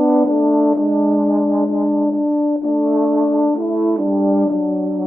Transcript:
(no speech)